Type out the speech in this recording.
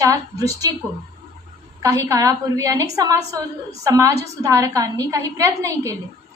दृष्टिकोन. काही काळापूर्वी अनेक समाजसुधारकांनी काही प्रयत्नही केले.